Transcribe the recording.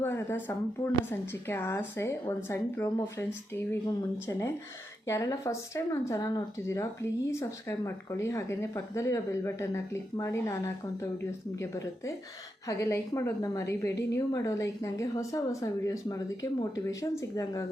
ವಾರದ ಸಂಪೂರ್ಣ ಸಂಚಿಕೆ ಆಸೆ ಒಂದು ಸಣ್ಣ ಪ್ರೋಮೋ ಫ್ರೆಂಡ್ಸ್. ಟಿವಿಗೂ ಮುಂಚೆನೇ ಯಾರೆಲ್ಲ ಫಸ್ಟ್ ಟೈಮ್ ನನ್ನ ಚಾನಲ್ ನೋಡ್ತಿದ್ದೀರಾ, ಪ್ಲೀಸ್ ಸಬ್ಸ್ಕ್ರೈಬ್ ಮಾಡ್ಕೊಳ್ಳಿ. ಹಾಗೆಯೇ ಪಕ್ಕದಲ್ಲಿರೋ ಬೆಲ್ ಬಟನ್ನ ಕ್ಲಿಕ್ ಮಾಡಿ, ನಾನು ಹಾಕುವಂಥ ವೀಡಿಯೋಸ್ ನಿಮಗೆ ಬರುತ್ತೆ. ಹಾಗೆ ಲೈಕ್ ಮಾಡೋದನ್ನ ಮರಿಬೇಡಿ. ನೀವು ಮಾಡೋ ಲೈಕ್ ನನಗೆ ಹೊಸ ಹೊಸ ವೀಡಿಯೋಸ್ ಮಾಡೋದಕ್ಕೆ ಮೋಟಿವೇಶನ್ ಸಿಗ್ದಂಗೆ.